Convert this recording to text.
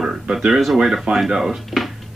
But there is a way to find out.